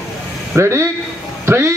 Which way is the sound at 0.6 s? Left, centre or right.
Right.